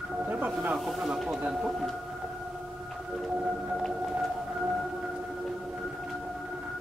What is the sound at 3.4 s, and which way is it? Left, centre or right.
Whale vocalization, centre.